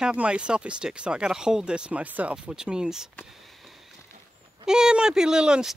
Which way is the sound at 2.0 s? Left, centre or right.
Right.